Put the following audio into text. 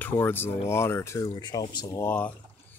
Towards the water too, which helps a lot.